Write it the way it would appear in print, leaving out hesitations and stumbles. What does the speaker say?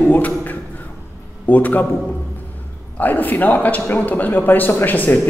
O outro caboclo. Aí no final a Kátia perguntou, mas meu pai, isso é o Flecha Certeira?